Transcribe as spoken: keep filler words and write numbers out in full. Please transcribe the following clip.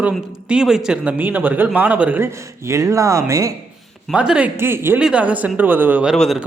தீவை சேர்ந்த மீனவர்கள், மாணவர்கள் எல்லாமே மதுரைக்கு எளிதாக சென்று வருவதற்கு.